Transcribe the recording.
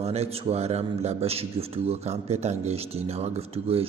وانەی چوارەم لە بەشی گفتوگۆکان پێتان گەیشتینەوە، گفتوگۆیەکی.